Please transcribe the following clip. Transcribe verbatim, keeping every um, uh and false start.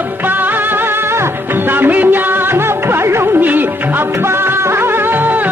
அப்பா, தமிழ் ஞான பழம் நீ அப்பா.